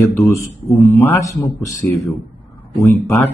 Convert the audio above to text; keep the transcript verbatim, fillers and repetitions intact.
Reduz o máximo possível o impacto.